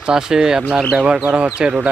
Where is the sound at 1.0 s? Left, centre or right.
Right.